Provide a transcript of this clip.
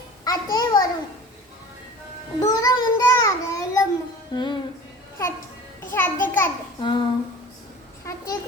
అటే వரும் దూరం ఉందే. సర్ది కాదు. సర్ది.